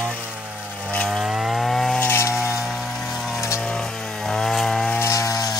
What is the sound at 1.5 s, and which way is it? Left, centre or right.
Wood, centre.